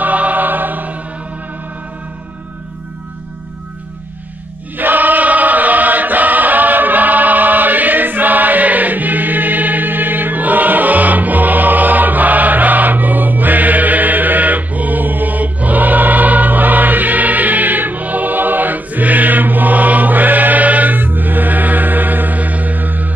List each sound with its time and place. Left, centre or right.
0.0 s choir: right
4.7 s choir: right